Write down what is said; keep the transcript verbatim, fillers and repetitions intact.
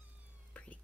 Pretty.